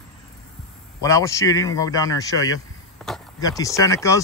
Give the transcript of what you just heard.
What I was shooting, we're going to go down there and show you. You got these Senecas.